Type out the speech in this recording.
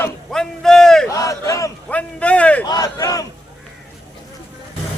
Vande Vande.